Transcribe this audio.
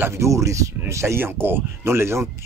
La vidéo jaillit encore. Donc les gens